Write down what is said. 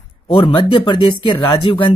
और मध्य प्रदेश के राजीव गांधी।